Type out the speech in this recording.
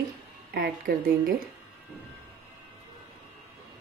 Add कर देंगे।